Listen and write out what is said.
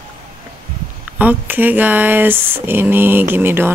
Oke guys, ini Gimme.